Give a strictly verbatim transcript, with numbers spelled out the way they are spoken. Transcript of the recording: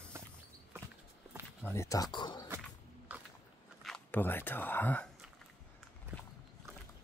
Ali je tako. Pogledajte ovo, a?